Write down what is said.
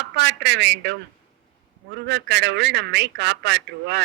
காப்பாற்ற வேண்டும். முருகக் கடவுள் நம்மை காப்பாற்றுவார்.